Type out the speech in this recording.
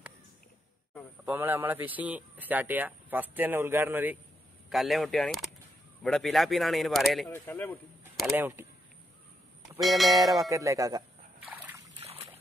അപ്പൊ നമ്മളെ fishing start ചെയ്യാം. ഫസ്റ്റ് തന്നെ ഉദ്ഘാടനം ഒരു കല്ലേമുട്ടിയാണ്. ഇവിടെ പിലാപ്പി എന്നാണ് ഇതിന് പറയല്, കല്ലേമുട്ടി. അപ്പൊ ഇതിനെ നേരെ ബക്കറ്റിലേക്കാക്കാം.